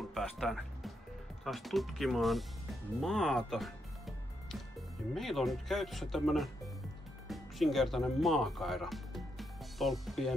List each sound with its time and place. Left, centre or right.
0.1 s speech: centre